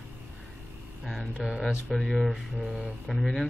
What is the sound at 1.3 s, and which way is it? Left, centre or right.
Speech, centre.